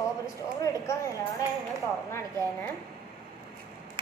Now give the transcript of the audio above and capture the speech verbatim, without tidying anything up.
Strawberry strawberry എടുക്കാൻ കഴിയില്ല, അവിടെ നിങ്ങൾ തുറന്ന് കാണിക്കാനെ.